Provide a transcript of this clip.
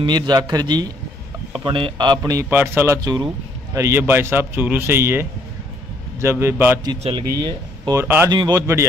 मीर जाखर जी अपनी पाठशाला चूरू, और ये भाई साहब चूरू से ही है। जब बातचीत चल गई है और आदमी बहुत बढ़िया।